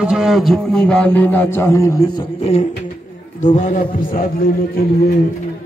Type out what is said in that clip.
जो जितनी बार लेना चाहे ले सकते हैं। दोबारा प्रसाद लेने के लिए।